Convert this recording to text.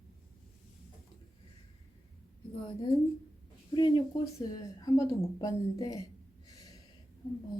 이거는 후레뉴 꽃을 한 번도 못 봤는데 한번.